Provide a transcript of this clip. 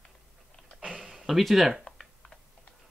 I'll meet you there.